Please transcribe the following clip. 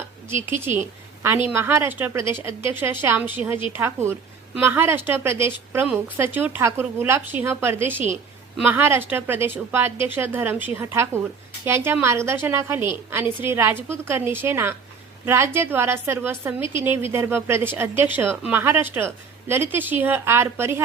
जी खिची आणि महाराष्ट्र प्रदेश अध्यक्ष श्यामसिंहजी ठाकूर, महाराष्ट्र प्रदेश प्रमुख सचिव ठाकूर गुलाबसिंह परदेशी, महाराष्ट्र प्रदेश उपाध्यक्ष धरमसिंह ठाकूर यांच्या मार्गदर्शनाखाली आणि श्री राजपूत करणी सेना राज्यद्वारा सर्व समितीने विदर्भ प्रदेश अध्यक्ष महाराष्ट्र ललितसिंह आर परिहार.